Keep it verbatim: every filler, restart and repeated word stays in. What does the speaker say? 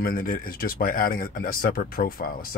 It is just by adding a, a separate profile, a